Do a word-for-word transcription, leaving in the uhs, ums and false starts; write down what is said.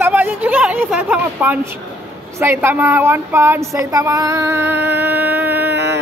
Saitama juga ya, Saitama Punch. Saitama One Punch, Saitama.